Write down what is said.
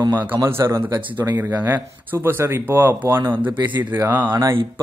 Kamal sir வந்து கட்சி தொடங்கியிருக்காங்க. Super star இப்போ அப்போன்னு வந்து பேசிட்டு இருக்காங்க. ஆனால் இப்போ